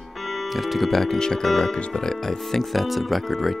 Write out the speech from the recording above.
I have to go back and check our records, but I think that's a record right